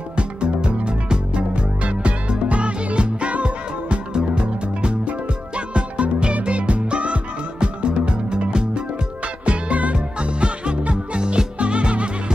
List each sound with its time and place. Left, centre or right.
0.4 s music: right